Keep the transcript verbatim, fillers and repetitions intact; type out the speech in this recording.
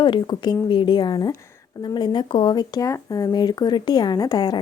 ഒരു cooking video ആണ്. അപ്പം നമ്മളിന്ന് കോവയ്ക്ക മെഴുക്കുരുട്ടിയാണ് തയ്യാറാക്കുന്നത്.